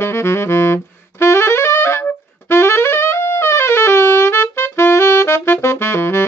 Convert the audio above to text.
(no speech)